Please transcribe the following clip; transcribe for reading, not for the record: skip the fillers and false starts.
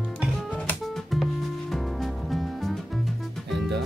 And